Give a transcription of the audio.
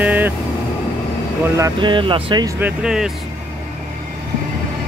Con la 3, la 6B3.